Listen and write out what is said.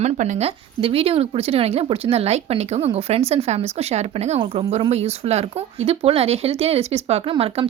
Comment பண்ணுங்கள். இந்த video உங்களுக்கு பிடிச்சிருக்கு நினைக்கிறேன். பிடிச்சிருந்தா லைக் பண்ணிக்கோங்க. உங்கள் ஃப்ரெண்ட்ஸ் அண்ட் ஃபேமிலிஸ்க்கும் ஷேர் பண்ணுங்கள். உங்களுக்கு ரொம்ப ரொம்ப யூஸ்ஃபுல்லாக இருக்கும். இது போல் நிறைய ஹெல்த்தியான ரெசிபிஸ் பார்க்கணும் மறக்காம.